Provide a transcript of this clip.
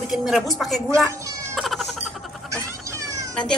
Bikin mie rebus pakai gula. Nanti.